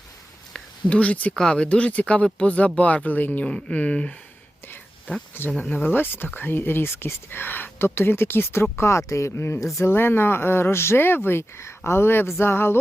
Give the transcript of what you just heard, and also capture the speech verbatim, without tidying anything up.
Дуже цікавий, дуже цікавий по забарвленню. Так, вже навелась так різкість. Тобто він такий строкатий, зелено-рожевий, але взагалом.